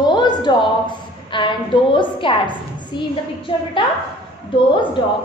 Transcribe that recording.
Those dogs and those cats. See in the picture, beta? Those dogs.